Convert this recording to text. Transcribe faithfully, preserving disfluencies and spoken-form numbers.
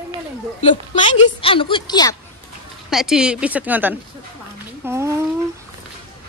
Loh, main guys, anu kuwi kiat. Nek dipijet ngoten. Oh.